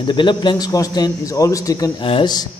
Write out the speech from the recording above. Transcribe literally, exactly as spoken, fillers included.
And the below Planck's constant is always taken as